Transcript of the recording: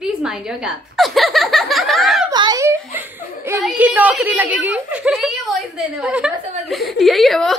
Please mind your gap. भाई इनकी नौकरी लगेगी। ये वॉइस देने वाली, मैं समझ गई। यही है वो।